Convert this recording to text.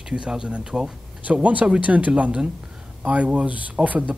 2012. So once I returned to London, I was offered the